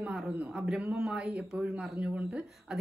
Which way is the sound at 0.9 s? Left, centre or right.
Centre.